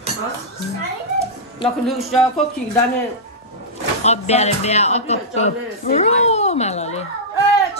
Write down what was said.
နီၢ်ကလုာ်ကဆှၢခိၣ်ခံကဒါန့ၣ် အီၣ်ဘဲတဘဲ အီၣ်ကပၢၤပြိမးလီၤလံ.